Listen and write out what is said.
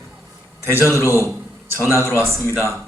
대전으로 전학으로 왔습니다.